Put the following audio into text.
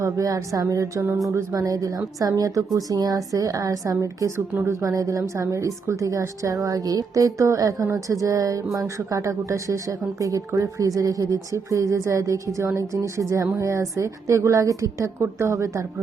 হবে। আর সামিরের জন্য নুডলস বানিয়ে দিলাম। সামিয়া তো কোচিং এ আছে, আর সামিরকে স্যুপ নুডলস বানিয়ে দিলাম। সামির স্কুল থেকে আসছে আরো আগে। তো এই তো এখন হচ্ছে যে মাংস কাটা কুটা শেষ, এখন প্যাকেট করে ফ্রিজে রেখে দিচ্ছি। ফ্রিজে যায় দেখি যে অনেক জিনিসই জ্যাম হয়ে আছে, তো এগুলো আগে ঠিকঠাক করতে হবে, তারপর।